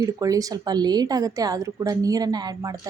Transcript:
ಹಿಡ್ಕೊಳ್ಳಿ, ಸ್ವಲ್ಪ ಲೇಟ್ ಆಗುತ್ತೆ, ಆದರೂ ಕೂಡ ನೀರನ್ನು ಆ್ಯಡ್ ಮಾಡ್ತಾ.